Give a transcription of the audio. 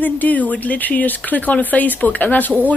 Do would literally just click on a Facebook, and that's all.